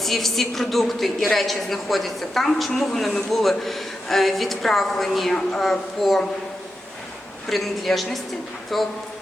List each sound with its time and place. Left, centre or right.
0.0 s a woman's voice: centre
7.5 s a woman's voice: centre